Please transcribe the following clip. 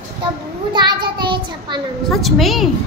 तो भूत आ जाता है सपना में। सच में?